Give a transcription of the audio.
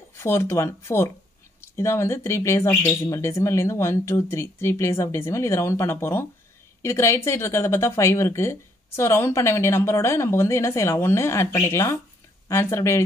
Fourth one 4. இதான் வந்து 3 place of decimal. டெசிமல்லேருந்து 1 2 3 3 place of decimal. இதை ரவுண்ட் பண்ண போகிறோம். இதுக்கு ரைட் சைடு இருக்கிறத பார்த்தா 5 இருக்குது. ஸோ ரவுண்ட் பண்ண வேண்டிய நம்பரோட நம்ம வந்து என்ன செய்யலாம், 1 ஆட் பண்ணிக்கலாம். ஆன்சர் அப்படியே.